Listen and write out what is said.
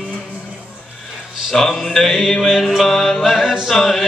Someday when my last sign.